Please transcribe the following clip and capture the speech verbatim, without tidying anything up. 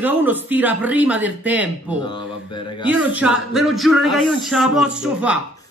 Uno stira prima del tempo. No, vabbè, ragazzi. Io non ce la, ve lo giuro, raga, io non ce la posso fare.